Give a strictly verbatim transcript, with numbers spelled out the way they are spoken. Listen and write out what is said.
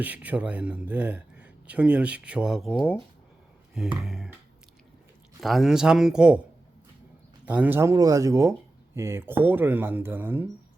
식초라 했는데 청열식초하고 예, 단삼고, 단삼으로 가지고 예, 고를 만드는.